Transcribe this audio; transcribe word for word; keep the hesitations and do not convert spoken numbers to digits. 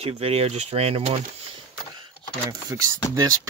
YouTube video, just a random one. So I fix this.